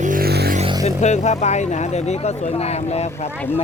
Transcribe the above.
เป็นเพิงผ้าใบนะเดี๋ยวนี้ก็สวยงามแล้วครับผม